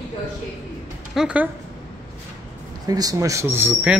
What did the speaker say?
Okay. Thank you so much. So this is a